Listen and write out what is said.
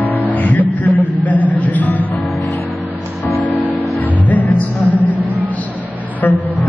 You could imagine many times.